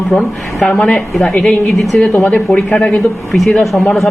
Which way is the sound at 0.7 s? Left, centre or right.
Centre.